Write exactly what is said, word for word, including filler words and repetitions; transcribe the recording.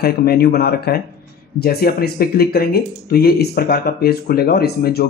एक मेन्यू बना रखा है। जैसे ही अपन इस पर क्लिक करेंगे तो ये इस प्रकार का पेज खुलेगा और इसमें जो।